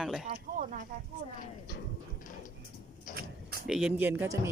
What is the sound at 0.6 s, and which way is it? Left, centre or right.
Speech, right.